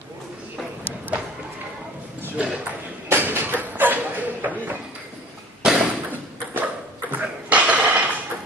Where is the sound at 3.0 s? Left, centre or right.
Right.